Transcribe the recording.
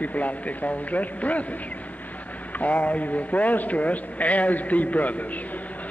People out there calls us brothers. Or he refers to us as the brothers.